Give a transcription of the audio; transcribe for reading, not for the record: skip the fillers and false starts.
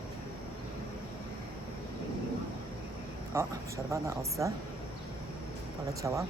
O, przerwa na osę. Poleciała.